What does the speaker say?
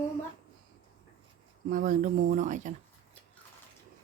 มาเบิ่งดูหมูหน่อยจ้ะนะ